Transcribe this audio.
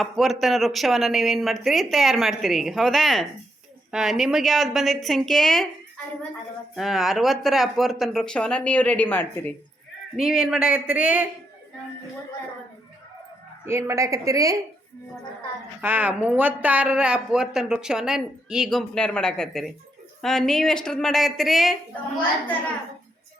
ಅಪವರ್ತನ ವೃಕ್ಷವನ್ನು ನೀವೇನು ಮಾಡ್ತೀರಿ? ತಯಾರು ಮಾಡ್ತೀರಿ ಈಗ, ಹೌದಾ? ಹಾಂ, ನಿಮಗೆ ಯಾವ್ದು ಬಂದೈತೆ ಸಂಖ್ಯೆ? ಹಾಂ, 60ರ ಅಪವರ್ತನ ವೃಕ್ಷವನ್ನು ನೀವು ರೆಡಿ ಮಾಡ್ತೀರಿ. ನೀವೇನು ಮಾಡಾಕತ್ತೀರಿ? ಏನು ಮಾಡಾಕತ್ತೀರಿ? ಹಾಂ, 36ರ ಅಪವರ್ತನ ವೃಕ್ಷವನ್ನು ಈ ಗುಂಪಿನವ್ರು ಮಾಡಾಕತ್ತೀರಿ. ಹಾಂ, ನೀವು ಎಷ್ಟ್ರದ್ದು ಮಾಡಾಕತ್ತೀರಿ?